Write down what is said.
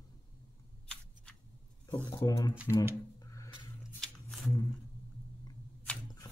Popcorn, no.